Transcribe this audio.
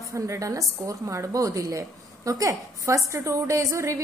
100 ಅನ್ನ score ಮಾಡಬಹುದಿಲ್ಲ. Okay, first 2 days.